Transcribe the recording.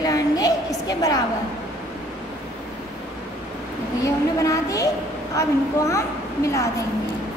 लाएंगे इसके बराबर। ये हमने बना दी। अब इनको हम मिला देंगे।